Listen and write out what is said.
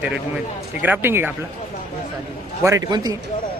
रेटमध्ये. ते ग्राफ्टिंग आहे का आपलं? व्हरायटी कोणती?